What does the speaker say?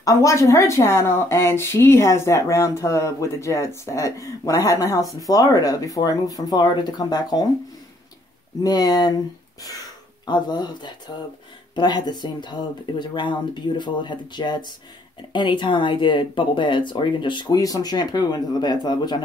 I'm watching her channel, and she has that round tub with the jets that when I had my house in Florida, before I moved from Florida to come back home, man, I love that tub. But I had the same tub. It was round, beautiful. It had the jets. And anytime I did bubble baths or even just squeeze some shampoo into the bathtub, which I